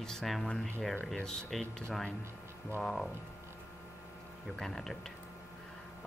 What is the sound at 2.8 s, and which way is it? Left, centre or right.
Speech, centre.